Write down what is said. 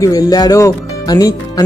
వెళ్ళాడో అని.